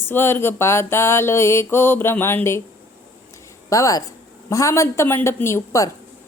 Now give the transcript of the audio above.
સ્વર્ગ પાતાલ એકો બ્રહ્માંડે. ભાવાર્થ: મહામંત મંડપની ઉપર.